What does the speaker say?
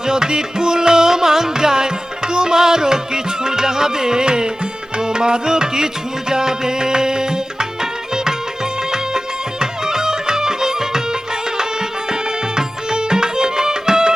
যদি কুলমান যায় তোমারও কিছু যাবে, তোমারও কিছু যাবে।